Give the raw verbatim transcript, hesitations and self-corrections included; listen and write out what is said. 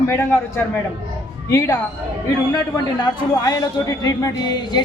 Madam గారు వచ్చారు madam. ఈడ ఈడ ఉన్నటువంటి నర్సులు ఆయనతోటి ట్రీట్మెంట్.